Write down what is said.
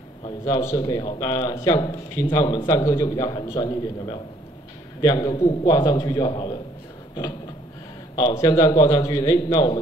好，也是要设备好。那像平常我们上课就比较寒酸一点，有没有？两个布挂上去就好了。好，像这样挂上去，那我们。